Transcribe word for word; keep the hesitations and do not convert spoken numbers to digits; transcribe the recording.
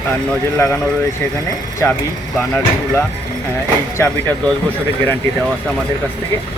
আর নজর লাগানো রয়েছে এখানে চাবি, বানার চুলা। এই চাবিটা দশ বছরের গ্যারান্টি দেওয়া আছে আমাদের কাছ থেকে।